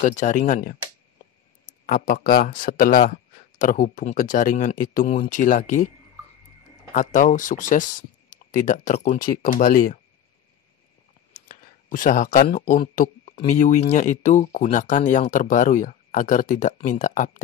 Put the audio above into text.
ke jaringan ya. Apakah setelah terhubung ke jaringan itu ngunci lagi atau sukses tidak terkunci kembali ya. Usahakan untuk MIUI-nya itu gunakan yang terbaru ya, agar tidak minta update.